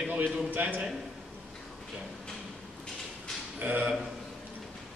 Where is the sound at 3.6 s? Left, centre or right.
Right.